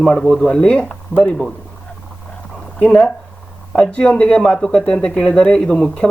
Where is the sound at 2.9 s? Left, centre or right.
Centre.